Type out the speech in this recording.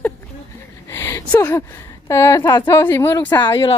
สู้แต่ถ้าโชว์สีมือลูกสาวอยู่แล้ว